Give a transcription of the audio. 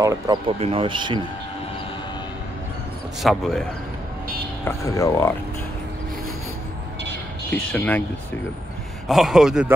Dole propao bi na ove šine od Subwaya. Kakav je ovo art? Piše negde sigurno. A ovde.